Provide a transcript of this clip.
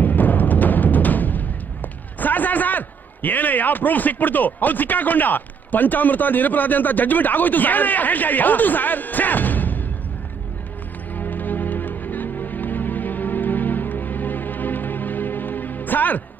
Sir sir sir, ಏನಯ್ಯ proof ಸಿಕ್ಬಿಡ್ತು, ಅವ್ನು ಸಿಕ್ಕಾಕೊಂಡ. ಪಂಚಾಮೃತ ನಿರಪರಾಧಿ ಅಂತ ಜಡ್ಜ್ಮೆಂಟ್ ಆಗೋಯ್ತು ಸರ್. ಹೌದು ಸರ್. ಸರ್.